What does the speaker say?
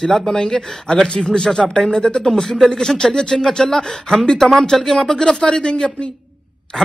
बनाएंगे। अगर chief minister साहब टाइम नहीं देते तो मुस्लिम डेलीगेशन चलिए चंगा चल रहा, हम भी तमाम चल के वहां पर गिरफ्तारी देंगे अपनी।